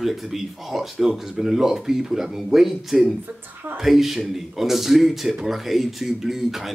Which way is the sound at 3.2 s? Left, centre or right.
Right.